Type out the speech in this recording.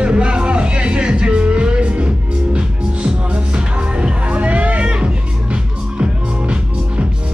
8号叶炫吉。